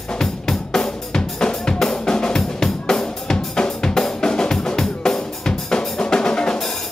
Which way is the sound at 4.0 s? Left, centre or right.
Centre.